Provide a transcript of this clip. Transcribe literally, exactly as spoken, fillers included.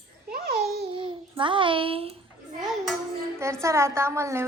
Bye. तर चला, आता आम्हाला.